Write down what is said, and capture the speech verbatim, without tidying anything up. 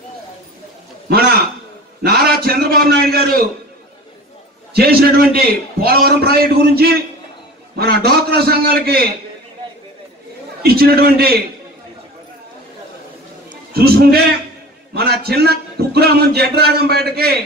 మన నారా చంద్రబాబు నాయుడు గారు చేసినటువంటి పోలవరం ప్రాజెక్టు గురించి, మన డ్వాక్రా సంఘాలకి ఇచ్చినటువంటి చూసుకుంటే మన చిన్న కుగ్రామం జడ్రాగం బయటకి.